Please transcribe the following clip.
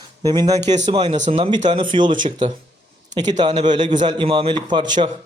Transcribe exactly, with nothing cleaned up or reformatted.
Deminden kestim aynasından bir tane su yolu çıktı. İki tane böyle güzel imamelik parça.